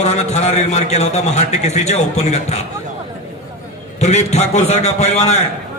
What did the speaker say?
थरार निर्माण केला होता महाराष्ट्र केसरीच्या ओपन गटात. प्रदीप ठाकूर सारखा पैलवान आहे.